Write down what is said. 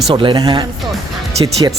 สดเลยนะฮะ เงินสดค่ะ เฉียดเฉียด